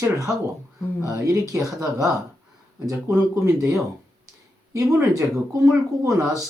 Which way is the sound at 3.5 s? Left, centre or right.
Right.